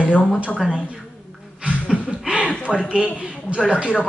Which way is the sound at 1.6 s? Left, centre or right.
Right.